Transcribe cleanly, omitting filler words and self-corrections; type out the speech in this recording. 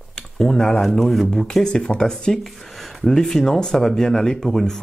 On a l'anneau et le bouquet, c'est fantastique. Les finances, ça va bien aller pour une fois.